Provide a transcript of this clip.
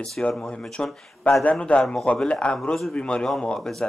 بسیار مهمه، چون بدن رو در مقابل امراض و بیماری ها محافظت.